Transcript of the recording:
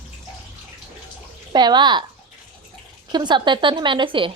แปลว่า ขึ้นซับไตเติลให้แม่ด้วยสิ